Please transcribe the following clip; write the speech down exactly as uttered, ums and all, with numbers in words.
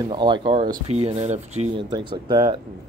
Like R S P and N F G and things like that. And